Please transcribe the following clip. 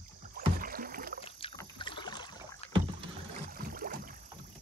(no speech)